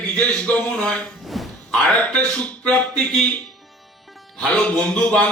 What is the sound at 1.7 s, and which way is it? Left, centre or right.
A man's voice, left.